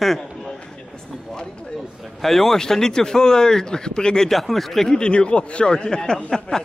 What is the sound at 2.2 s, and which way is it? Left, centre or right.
Speech, centre.